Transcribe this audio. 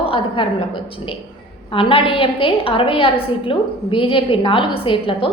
అధికారంలోకి వచ్చింది. అన్నాడీఎంకే 66 సీట్లు, బీజేపీ 4 సీట్లతో.